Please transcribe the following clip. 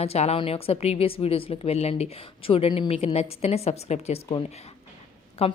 చాలా ఉన్నాయి. ఒకసారి ప్రీవియస్ వీడియోస్లోకి వెళ్ళండి, చూడండి. మీకు నచ్చితేనే సబ్స్క్రైబ్ చేసుకోండి.